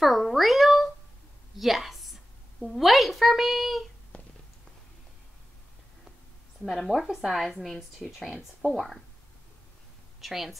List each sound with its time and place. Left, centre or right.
0.0 s a child's voice: centre
4.1 s a sound: left
6.7 s speech: centre
10.2 s speech: centre